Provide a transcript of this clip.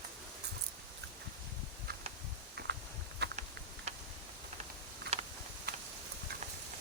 (no speech)